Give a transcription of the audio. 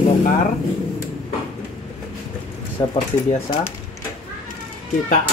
Bongkar seperti biasa. Kita